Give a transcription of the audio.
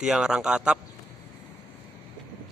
Tiang rangka atap.